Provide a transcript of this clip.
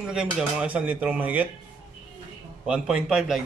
Lagay mo dyan, mga isang litro mahigit. 1.5 like.